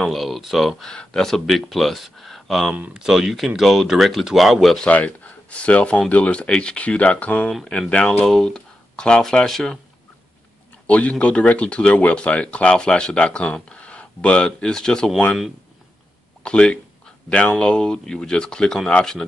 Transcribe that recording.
Download. So that's a big plus. So you can go directly to our website, cellphonedealershq.com, and download Cloud Flasher, or you can go directly to their website, cloudflasher.com. But it's just a one-click download. You would just click on the option to